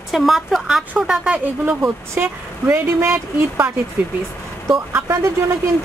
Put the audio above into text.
মাত্র 800 টাকা। এগুলো হচ্ছে readymade Eid party three piece. তো আপনাদের জন্য কিন্তু।